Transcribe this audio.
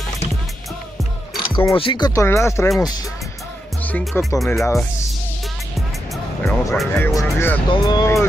Como 5 toneladas traemos. 5 toneladas. Bueno, vamos a Buenos días a todos.